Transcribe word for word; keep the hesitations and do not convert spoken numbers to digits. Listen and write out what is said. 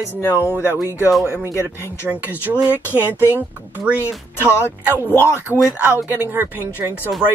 Know that we go and we get a pink drink because Julia can't think, breathe, talk, and walk without getting her pink drink. So right